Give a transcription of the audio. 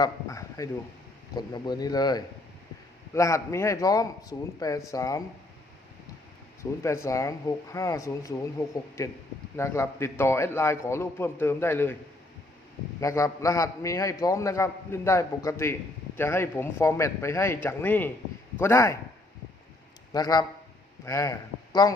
ครับอ่ะให้ดูกดมาเบอร์นี้เลย รหัสมีให้พร้อม 083 083 6500667 นะครับ ติดต่อ add ไลน์ขอรูปเพิ่มเติมได้เลยนะครับ รหัสมีให้พร้อมนะครับเล่นได้ปกติจะให้ผม format ไปให้จากนี่ก็ได้นะครับกล้อง